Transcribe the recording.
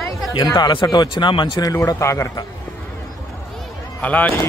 ఎంత అలసట వచ్చినా మంచినీళ్ళు కూడా తాగరట. అలా ఈ